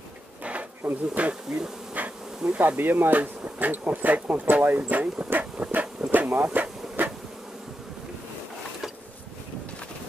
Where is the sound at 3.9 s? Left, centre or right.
Right.